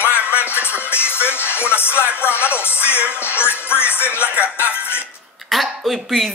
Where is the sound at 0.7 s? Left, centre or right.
Left.